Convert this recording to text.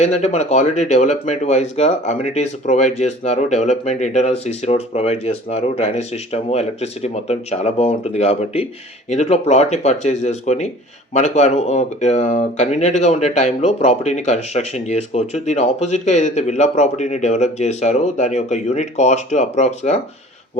ఏంటంటే మనకు already development వైజ్గా అమ్యూనిటీస్ ప్రొవైడ్ చేస్తున్నారు. Development internal CC roads provide చేస్తున్నారు. Drainage system, electricity మొత్తం చాలా బాగుంటుంది. కాబట్టి ఇందులో ప్లాట్ని పర్చేస్ చేసుకొని మనకు కన్వీనియంట్గా ఉండే టైంలో ప్రాపర్టీని కన్స్ట్రక్షన్ చేసుకోవచ్చు. దీని ఆపోజిట్గా ఏదైతే విల్లా ప్రాపర్టీని డెవలప్ చేశారో దాని యొక్క యూనిట్ కాస్ట్ అప్రాక్స్గా